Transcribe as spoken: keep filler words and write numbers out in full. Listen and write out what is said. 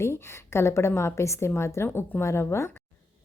కలపడం ఆపేస్తే మాత్రం ఉప్మా రవ్వ.